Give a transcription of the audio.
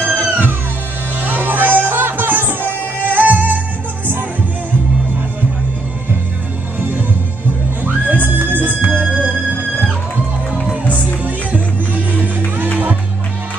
Fue un placer conocerte, aunque sus besos fueron el principio y el fin.